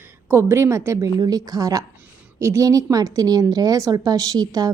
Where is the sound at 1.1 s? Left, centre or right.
Right.